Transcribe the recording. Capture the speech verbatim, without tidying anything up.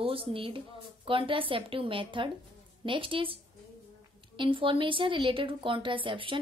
Those need contraceptive method. Next is information related to contraception.